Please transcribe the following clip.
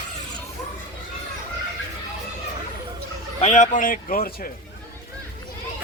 અહીંયા પણ એક ઘર છે.